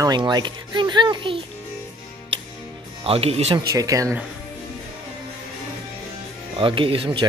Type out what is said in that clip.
Like, I'm hungry. I'll get you some chicken. I'll get you some chicken.